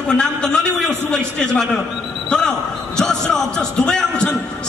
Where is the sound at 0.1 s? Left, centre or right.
Centre.